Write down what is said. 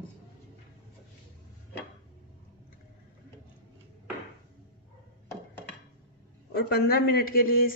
और 15 मिनट के लिए।